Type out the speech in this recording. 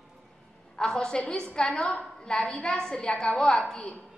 A José Luis Cano la vida se le acabó aquí.